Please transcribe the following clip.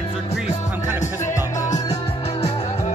They're greased. I'm kind of pissed about that.